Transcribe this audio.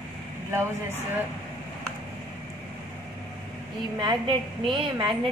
Gloves. ఈ magnet.